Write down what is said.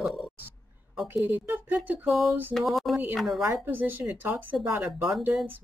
Okay, Ten of Pentacles, normally in the right position, it talks about abundance,